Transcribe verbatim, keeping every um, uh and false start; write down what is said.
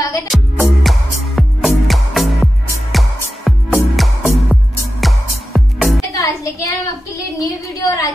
स्वागत है। तो आज लेके आए हम आपके लिए न्यू वीडियो और आज।